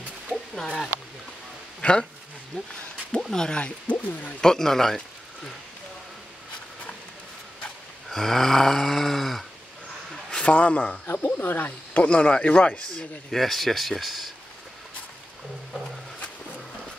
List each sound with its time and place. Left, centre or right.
0.3 s a sound: centre
1.8 s a sound: left
2.5 s speech: centre
3.6 s a man's voice: left
4.4 s speech: centre
8.1 s snoring: centre
10.3 s speech: left
11.3 s speech: left
12.1 s a man's voice: left
13.4 s speech: centre